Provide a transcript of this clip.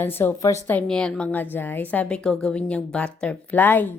So, first time niya yan, mga jay. Sabi ko, gawin niyang butterfly.